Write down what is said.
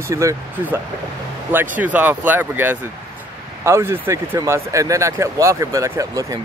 She looked, she was like she was all flabbergasted. I was just thinking to myself, and then I kept walking, but I kept looking.